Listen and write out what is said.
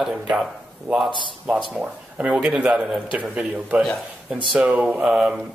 And got lots, lots more. I mean, we'll get into that in a different video, but Yeah. And so.